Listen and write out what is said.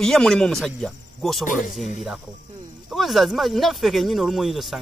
Ye mulimu omusajja gw'osobola ozimbirako. Because naffe kennyini olumu oyinza osanga.